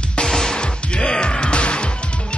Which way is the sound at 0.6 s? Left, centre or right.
Left.